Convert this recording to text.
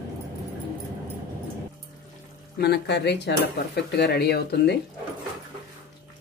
మన కర్రీ చాలా పర్ఫెక్ట్గా రెడీ అవుతుంది.